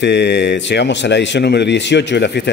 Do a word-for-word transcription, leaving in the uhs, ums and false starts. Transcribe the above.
Llegamos a la edición número dieciocho de la fiesta.